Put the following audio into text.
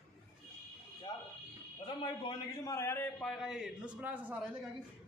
यार अच्छा मैं गोवा की मारा यार, ये पाए का ये नुस बना सारा लेगा कि।